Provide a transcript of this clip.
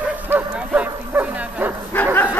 Naozaj v tých novinách alebo.